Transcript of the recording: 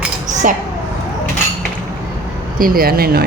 แซ่บ ที่เหลือหน่อยๆ